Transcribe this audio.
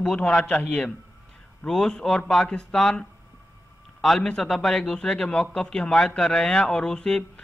होना चाहिए। रूस और पाकिस्तान आलमी सतह पर एक दूसरे के मौक़िफ़ की हमायत कर रहे हैं और रूसी।